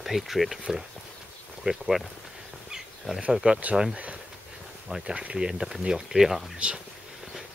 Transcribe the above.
Patriot for a quick one. And if I've got time, I might actually end up in the Otley Arms.